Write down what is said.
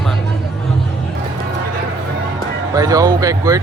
ભાઈ, જો આવું કંઈક.